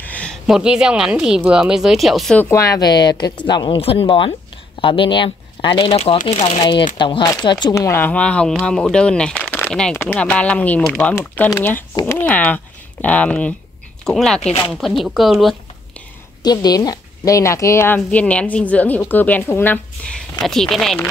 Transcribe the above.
Một video ngắn thì vừa mới giới thiệu sơ qua về cái dòng phân bón ở bên em. Đây nó có cái dòng này tổng hợp cho chung là hoa hồng, hoa mẫu đơn này. Cái này cũng là 35.000 một gói một cân nhá. Cũng là cái dòng phân hữu cơ luôn. Tiếp đến đây là cái viên nén dinh dưỡng hữu cơ Ben 05. Thì cái này.